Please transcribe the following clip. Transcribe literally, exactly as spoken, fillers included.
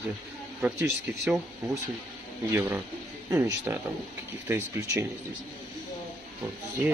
Практически все восемь евро. Ну, не считая там каких-то исключений здесь. Вот здесь.